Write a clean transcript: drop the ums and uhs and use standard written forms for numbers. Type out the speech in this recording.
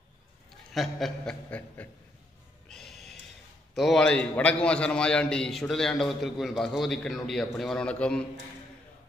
தோவாளை வடக்கு மாசான மாயாண்டி சுடலை ஆண்டவர் திருக்கோயில் பகவதி கண்ணனுடைய பணிவான வணக்கம்.